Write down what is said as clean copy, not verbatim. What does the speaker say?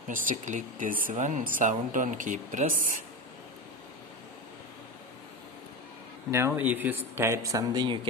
Just click this one, sound on keypress. Now if you type something, you